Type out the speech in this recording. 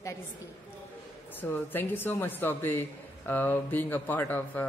That is the. So thank you so much, Topi, being a part of